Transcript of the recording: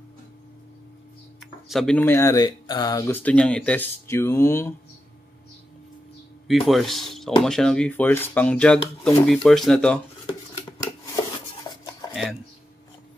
Sabi ng may-ari, gusto niyang i-test yung V-Force. So, kumuha siya ng V-Force. Pang jog tong V-Force na to. Ayan.